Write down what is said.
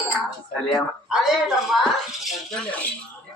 అదేమిటమ్మా?